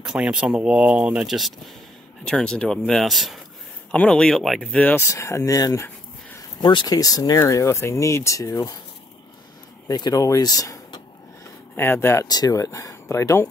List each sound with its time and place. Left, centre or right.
0.0 s speech: centre
1.3 s speech: centre
2.2 s speech: centre
2.9 s speech: centre
3.9 s speech: centre
4.9 s speech: left
6.6 s speech: left
6.9 s speech: left
7.3 s speech: left
9.8 s speech: left
11.7 s speech: left
12.3 s speech: left